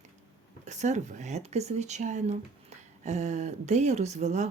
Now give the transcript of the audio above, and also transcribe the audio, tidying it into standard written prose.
Серветки, звичайно, де я розвела.